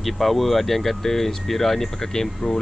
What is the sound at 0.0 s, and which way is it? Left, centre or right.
Speech, centre.